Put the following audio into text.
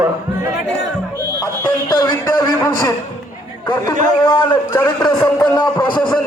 अत्यंत विद्याविभूषित, कर्तृत्ववान, चरित्र संपन्न, प्रशासन.